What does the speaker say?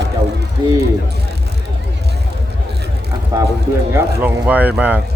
เจ้าอีซี่ ฝากเพื่อนๆครับ ลงไวมาก